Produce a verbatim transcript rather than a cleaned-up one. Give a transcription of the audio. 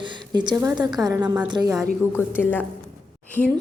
ನಿಜವಾದ ಕಾರಣ ಮಾತ್ರ ಯಾರಿಗೂ ಗೊತ್ತಿಲ್ಲ. ಹಿಂದೂ.